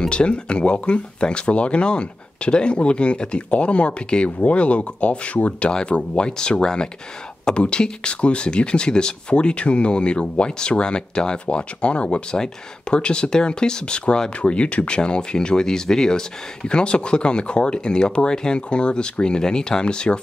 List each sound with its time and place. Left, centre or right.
0.0 s speech: left
5.7 s speech: left